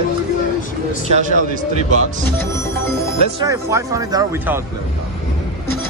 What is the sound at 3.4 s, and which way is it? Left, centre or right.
Speech, centre.